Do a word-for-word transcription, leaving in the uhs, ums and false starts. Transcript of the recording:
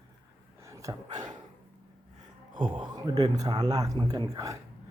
ครับ โอ้เดินขาลากเหมือนกันครับ